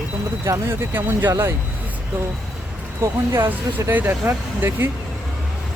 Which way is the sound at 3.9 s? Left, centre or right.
Right.